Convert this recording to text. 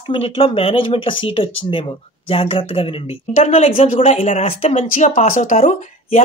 మినిట్లో మేనేజ్మెంట్లో సీట్ వచ్చిందేమో, జాగ్రత్తగా వినండి. ఇంటర్నల్ ఎగ్జామ్స్ కూడా ఇలా రాస్తే మంచిగా పాస్ అవుతారు.